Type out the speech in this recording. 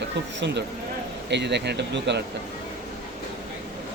খুব সুন্দর। এই যে দেখেন, এটা ব্লু কালারটা।